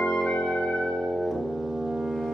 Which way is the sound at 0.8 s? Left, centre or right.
Centre.